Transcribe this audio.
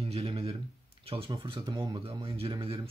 İncelemelerim, çalışma fırsatım olmadı ama incelemelerim.